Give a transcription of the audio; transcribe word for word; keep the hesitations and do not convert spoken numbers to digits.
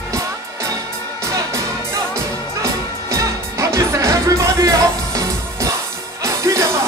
I say everybody up. Give them a